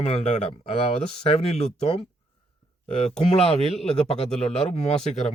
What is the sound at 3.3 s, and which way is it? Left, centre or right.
Speech, left.